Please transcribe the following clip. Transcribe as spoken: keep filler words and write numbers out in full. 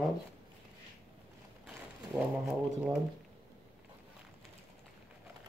Lado. Vou amarrar o outro lado.